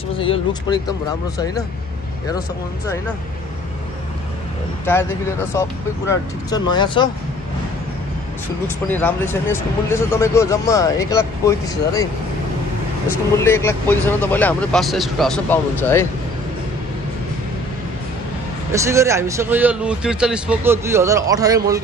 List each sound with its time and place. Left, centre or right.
0.2 s speech: centre
4.9 s speech: centre
8.6 s speech: centre
13.4 s speech: centre
18.7 s a man's voice: centre